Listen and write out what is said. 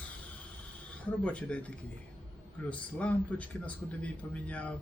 Робочий день такий. Плюс лампочки на сходовій поміняв.